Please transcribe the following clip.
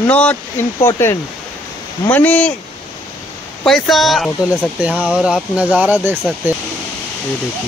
Not important, money पैसा। Photo ले सकते हैं यहाँ और आप नज़ारा देख सकते हैं। ये देखिए।